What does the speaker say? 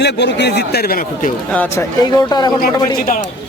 গরু কিনে জিততে পারবে না কেউ। আচ্ছা, এই গরুটার এখন মোটামুটি।